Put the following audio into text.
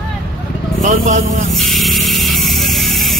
Tol, paano nga?